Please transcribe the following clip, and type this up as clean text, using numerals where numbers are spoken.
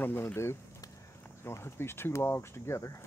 What I'm going to do is I'm going to hook these two logs together.